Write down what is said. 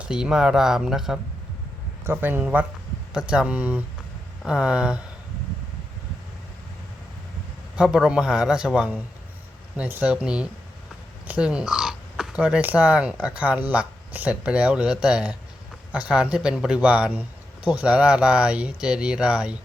สีมารามนะครับ ก็เป็นวัดประจำ พระบรมมหาราชวัง ในเซิร์ฟนี้ ซึ่ง ก็ได้สร้างอาคารหลักเสร็จไปแล้วเหลือแต่ อาคารที่เป็นบริวาร พวกศาลาราย เจดีย์ราย